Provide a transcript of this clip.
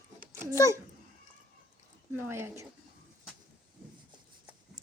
Стой. Ну, а я чё?